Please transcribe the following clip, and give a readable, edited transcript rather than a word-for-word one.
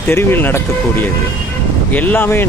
தெருவில் நடக்கக்கூடியது எல்லாமே.